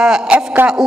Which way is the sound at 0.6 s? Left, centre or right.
Right.